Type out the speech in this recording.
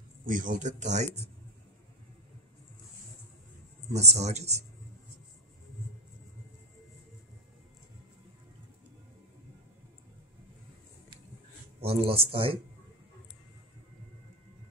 We hold it tight. Massages. One last time.